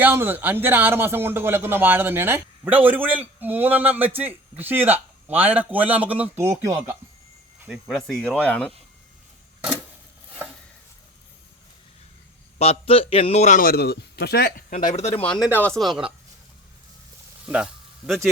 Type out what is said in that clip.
5.5-6 മാസം കൊണ്ട് കൊലക്കുന്ന വാഴ തന്നെയാണ്. ഇവിടെ ഒരു കുഴിയിൽ 3 എണ്ണം വെച്ച് കൃഷി ചെയ്ത വാഴയുടെ കൊല നമുക്കൊന്ന് തൂക്കി നോക്കാം. ഇവിടെ 0 ആണ്, 10,800 വരുന്നത്. പക്ഷേ കണ്ടാ ഇവിടുത്തെ ഒരു മണ്ണിന്റെ അവസ്ഥ നോക്കണം. കണ്ടാ ഇത്.